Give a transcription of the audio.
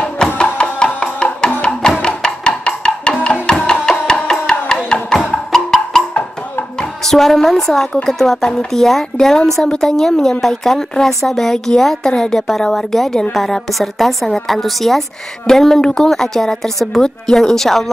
Suwarman selaku ketua panitia dalam sambutannya menyampaikan rasa bahagia terhadap para warga dan para peserta sangat antusias dan mendukung acara tersebut yang insya Allah.